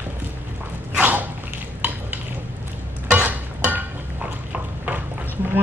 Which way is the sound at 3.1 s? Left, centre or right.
Right.